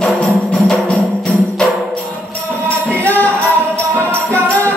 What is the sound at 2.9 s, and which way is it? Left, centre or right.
Music, left.